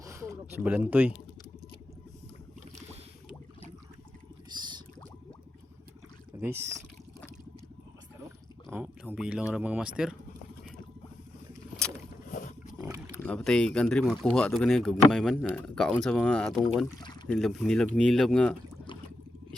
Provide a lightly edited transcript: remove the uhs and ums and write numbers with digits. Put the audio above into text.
Si Balantoy. Yes. Guys. Oh, bilang bilang ra mga master. Oh, napatay kandri mga kuha to kaniya gagmay man. Kaon sa mga atong kuan. Hinilab hinilab hinilab nga.